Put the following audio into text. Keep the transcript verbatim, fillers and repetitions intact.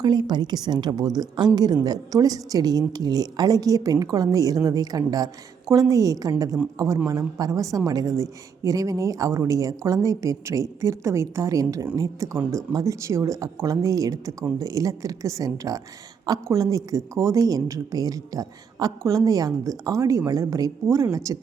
பூக்களை பறிக்க சென்றபோது அங்கிருந்த துளசி செடியின் கீழே அழகிய பெண் குழந்தை இருந்ததை கண்டார். குழந்தையை கண்டதும் அவர் மனம் பரவசம் அடைந்தது. இறைவனே அவருடைய குழந்தை பேற்றை தீர்த்து வைத்தார் என்று நினைத்து கொண்டு மகிழ்ச்சியோடு அக்குழந்தையை எடுத்துக்கொண்டு இல்லத்திற்கு சென்றார். அக்குழந்தைக்கு கோதை என்று பெயரிட்டார். அக்குழந்தையானது ஆடி வளர்பிறை பூர நட்சத்திர.